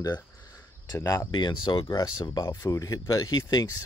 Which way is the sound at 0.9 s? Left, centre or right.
Left.